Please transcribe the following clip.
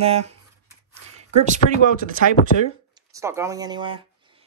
There. Grips pretty well to the table too. It's not going anywhere.